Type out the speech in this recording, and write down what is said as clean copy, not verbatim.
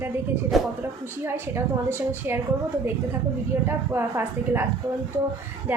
দেখে সেটা কতটা খুশি হয় সেটাও তোমাদের সঙ্গে শেয়ার করবো। তো দেখতে থাকো ভিডিওটা ফার্স্ট থেকে লাস্ট পর্যন্ত।